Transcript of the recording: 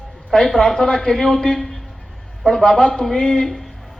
काही प्रार्थना केली होती, पण बाबा तुम्ही.